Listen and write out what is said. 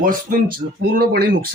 वस्तूंचं पूर्णपणे नुकसान.